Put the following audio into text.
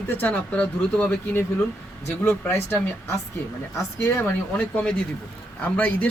নিতে চান আপনারা দ্রুতভাবে কিনে ফেলুন, যেগুলোর প্রাইসটা আমি আজকে মানে অনেক কমে দিয়ে দিব। আমরা ঈদের।